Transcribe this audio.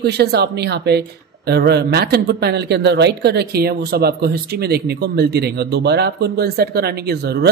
Equations आपने यहाँ पे math input panel के अंदर राइट कर रखी है वो सब आपको हिस्ट्री में देखने को मिलती रहेंगे, दोबारा आपको उनको इंसर्ट कराने की जरूरत।